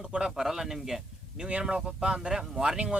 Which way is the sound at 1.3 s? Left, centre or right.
Right.